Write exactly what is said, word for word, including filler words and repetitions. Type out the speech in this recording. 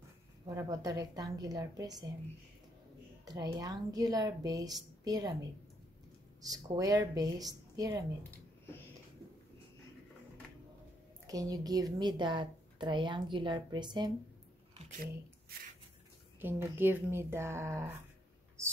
What about the rectangular prism? Triangular based pyramid. Square based pyramid. Can you give me the triangular prism? Okay. Can you give me the